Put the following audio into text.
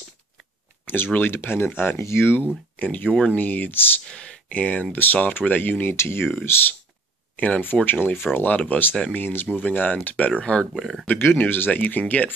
is really dependent on you and your needs and the software that you need to use. And unfortunately for a lot of us, that means moving on to better hardware. The good news is that you can get